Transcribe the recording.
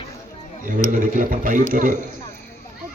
यावेळेला देखील आपण पाहिलं तर.